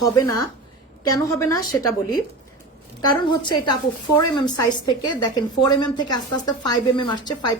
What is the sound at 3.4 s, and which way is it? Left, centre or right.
A woman's voice, centre.